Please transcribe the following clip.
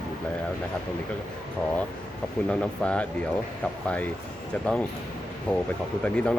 อยู่แล้วนะครับ ตรงนี้ก็ขอขอบคุณน้องน้ำฟ้า เดี๋ยวกลับไปจะต้องโทรไปขอบคุณตอนนี้น้อง